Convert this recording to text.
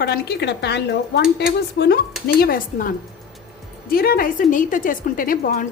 ఇక్కడ ప్యాన్లో 1 table spoon నెయ్యి వేస్తున్నాను. జీరా రైస్ నెయ్యితో చేసుకుంటేనే బాగుంటుంది.